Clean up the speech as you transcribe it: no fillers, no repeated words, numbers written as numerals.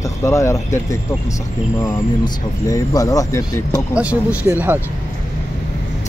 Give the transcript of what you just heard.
تاخذ راي، روح دير تيك توك نصح كيما مين نصحوا في العباد، روح دير تيك توك. ماشي مشكل الحاج.